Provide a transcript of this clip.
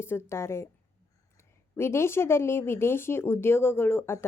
ವಿದೇಶದಲ್ಲಿ ವಿದೇಶಿ ಉದ್ಯೋಗಗಳು ಅಥವಾ.